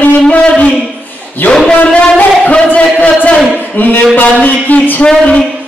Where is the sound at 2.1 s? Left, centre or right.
Left.